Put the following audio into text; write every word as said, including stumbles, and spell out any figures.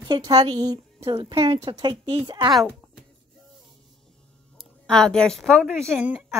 Kids how to eat, so the parents will take these out. Uh, there's folders in.